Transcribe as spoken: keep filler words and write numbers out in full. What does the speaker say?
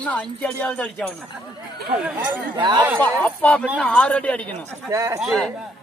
அஞ்சு அடியாவது அடிச்சாகணும். அப்பா அப்பா அப்படின்னா ஆறு அடி அடிக்கணும். சரி.